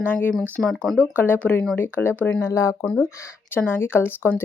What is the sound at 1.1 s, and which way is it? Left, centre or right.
Speech, left.